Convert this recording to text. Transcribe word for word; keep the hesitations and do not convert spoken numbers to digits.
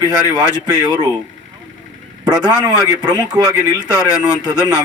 ಬಿಹಾರಿ ವಾಜಪೇಯಿ ಅವರು ಪ್ರಧಾನವಾಗಿ, ಪ್ರಮುಖವಾಗಿ ನಿಲ್ತಾರೆ ಅನ್ನುವಂಥದ್ದನ್ನು.